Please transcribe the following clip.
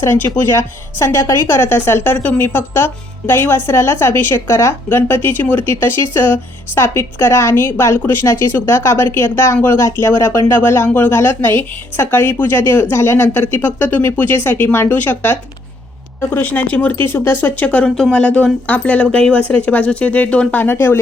वासरांची पूजा संध्याकाळी करत असाल तर तुम्ही फक्त गाई वासरालाच अभिषेक करा. गणपतीची मूर्ती तशीच स्थापित करा आणि बालकृष्णाची सुद्धा, काबर की एकदा आंघोळ घातल्यावर आपण डबल आंघोळ घालत नाही. सकाळी पूजा झाल्यानंतर ती फक्त तुम्ही पूजेसाठी मांडू शकतात. कृष्णाची मूर्तीसुद्धा स्वच्छ करून तुम्हाला दोन आपल्याला गाई वासराच्या बाजूचे जे दोन पानं ठेवले.